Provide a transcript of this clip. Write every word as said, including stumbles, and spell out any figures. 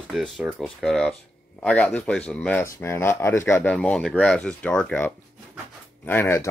Disc, circles, cutouts. I got this place a mess, man. I, I just got done mowing the grass. It's dark out. I ain't had time.